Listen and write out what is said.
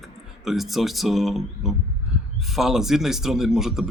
To jest coś, co no, fala z jednej strony może to być.